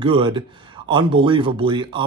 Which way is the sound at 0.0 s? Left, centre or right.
Centre.